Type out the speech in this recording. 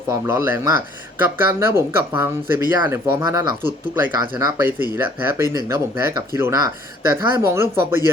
ฟอร์มร้อนแรงมาก กับกันนะผมกับฟังเซบีย่าเนี่ยฟอร์ม5นัดหลังสุดทุกรายการชนะไป 4 และแพ้ไป1นะผมแพ้กับคิโรนาแต่ถ้าให้มองเรื่องฟอร์มไปเยือน